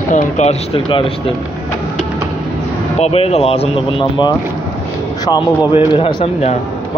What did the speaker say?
Tamam, qarışdır, qarışdır. Babaya da lazımdır bundan bax. Şamil babaya verərsən bir dənə.